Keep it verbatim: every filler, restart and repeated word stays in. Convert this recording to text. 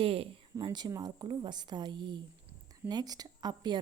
మంచి మార్కులు వస్తాయి. నెక్స్ట్ అప్యర్.